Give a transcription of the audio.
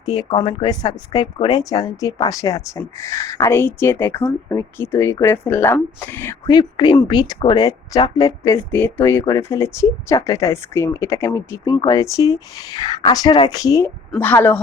দিয়ে কমেন্ট করে সাবস্ক্রাইব করে চ্যানেলটির পাশে আছেন। আর এই যে দেখুন আমি কি তৈরি করে ফেললাম, whip cream bit করে চকলেট পেস্ট দিয়ে তৈরি করে ফেলেছি chocolate ice cream. এটাকে আমি ডিপিং করেছি, আশা রাখি ভালো।